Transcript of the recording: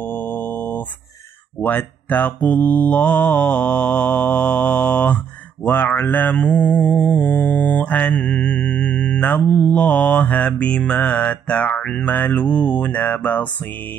واتقوا الله واعلموا أن الله بما تعملون بصير.